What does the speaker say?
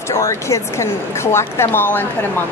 Or kids can collect them all and put them on.